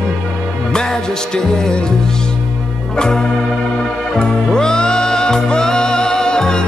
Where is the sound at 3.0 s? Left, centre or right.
Centre.